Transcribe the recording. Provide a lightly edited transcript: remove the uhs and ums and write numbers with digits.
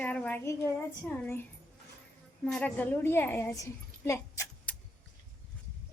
4 વાગી ગયા છે અને મારા ગલુડિયા આવ્યા છે. લે.